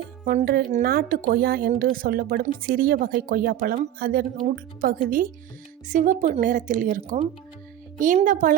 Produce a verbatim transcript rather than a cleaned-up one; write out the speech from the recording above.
ஒன்று நாட்டு கொய்யா என்று சொல்லப்படும் சிறிய வகை கொய்யாப்பழம். அதன் உட்பகுதி சிவப்பு நிறத்தில் இருக்கும். இந்த பழம்.